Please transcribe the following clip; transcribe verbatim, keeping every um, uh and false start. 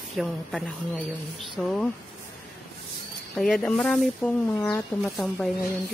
Yung panahon ngayon. So, kaya marami pong mga tumatambay ngayon.